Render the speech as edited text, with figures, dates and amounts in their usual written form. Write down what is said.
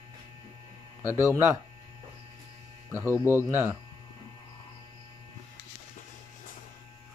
Nadum na. Nahubog na.